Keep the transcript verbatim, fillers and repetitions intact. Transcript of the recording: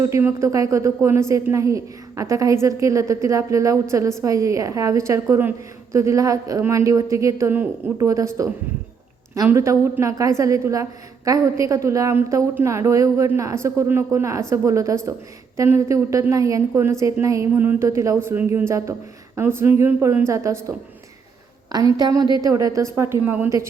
शेवटी मग तो काय करतो, कोणच येत नाही, आता काही जर केलं तर तिला आपल्याला उचललंच पाहिजे हा विचार करून तो तिला हा मांडीवरती घेतो आणि उठवत असतो. अमृता उठ ना, काय झाले तुला, काय होते का तुला, अमृता उठ ना, डोळे उघड ना, असं करू नको ना, असं बोलत असतो. त्यानंतर ती उठत नाही आणि कोणच येत नाही म्हणून तो तिला उचलून घेऊन जातो आणि उचलून घेऊन पळून जात असतो. आणि त्यामध्ये तेवढ्यातच पाठीमागून त्याची.